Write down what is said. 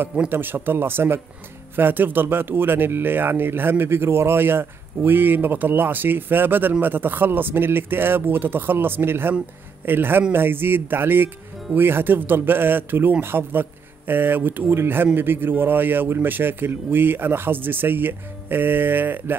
وانت مش هتطلع سمك، فهتفضل بقى تقول أنا يعني الهم بيجري ورايا وما بطلعش. فبدل ما تتخلص من الاكتئاب وتتخلص من الهم، الهم هيزيد عليك، وهتفضل بقى تلوم حظك وتقول الهم بيجري ورايا والمشاكل وأنا حظي سيء. لا.